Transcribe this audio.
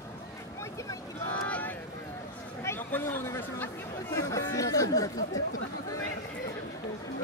もう一枚いきます。はい。横にもお願いします。すいません。